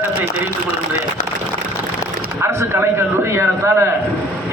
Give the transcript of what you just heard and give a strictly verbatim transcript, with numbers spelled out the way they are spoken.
தெரிவித்துக் கொள்கின்றேன். அரசு கலைக்கல்லூரி ஏறத்தாழ.